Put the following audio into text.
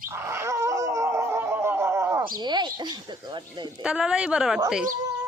हे कसं वाटतंय ते. त्याला लई बरं वाटतंय.